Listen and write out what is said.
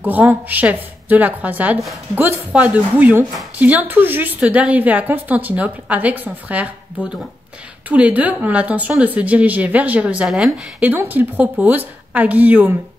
Grand chef de la croisade, Godefroy de Bouillon, qui vient tout juste d'arriver à Constantinople avec son frère Baudouin. Tous les deux ont l'intention de se diriger vers Jérusalem et donc ils proposent à Guillaume.